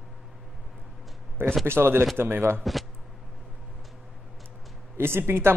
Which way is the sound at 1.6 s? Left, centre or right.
Right.